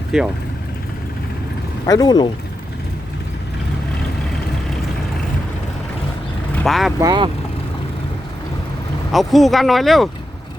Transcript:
เที่ยว ไปนู่นหนู ป้าป้า เอาคู่กันหน่อยเร็ว